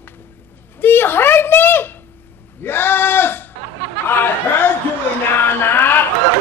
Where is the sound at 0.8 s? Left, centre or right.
Left.